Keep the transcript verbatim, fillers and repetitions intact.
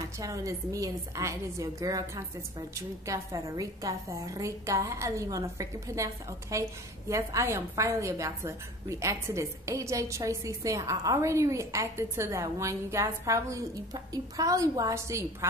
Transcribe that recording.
My channel. It is me, it is I, it is your girl, Constance Frederica, Federica, Federica, however you want to freaking pronounce it, okay? Yes, I am finally about to react to this A J Tracey song. I already reacted to that one. You guys probably, you, you probably watched it, you probably